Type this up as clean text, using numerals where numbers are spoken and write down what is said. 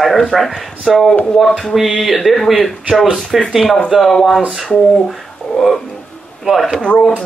Right? So what we did, we chose 15 of the ones who wrote.